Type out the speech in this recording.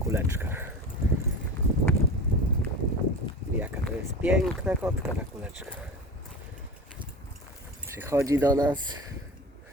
Kuleczka. Jaka to jest piękna kotka ta kuleczka. Przychodzi do nas.